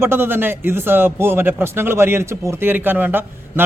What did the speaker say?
പെട്ടെന്ന് തന്നെ ഇത് മറ്റേ പ്രശ്നങ്ങൾ പരിഹരിച്ച് പൂർത്തീകരിക്കാൻ വേണ്ട.